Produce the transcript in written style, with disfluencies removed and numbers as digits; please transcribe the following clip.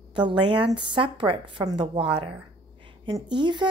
The land separate from the water, and even